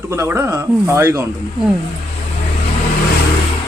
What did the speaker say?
కట్టుకున్నా కూడా హాయిగా ఉంటుంది.